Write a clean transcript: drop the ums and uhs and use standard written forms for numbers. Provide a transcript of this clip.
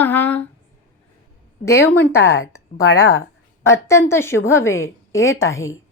देव म्हणतात, बाळा, अत्यंत शुभ वेळ येत आहे.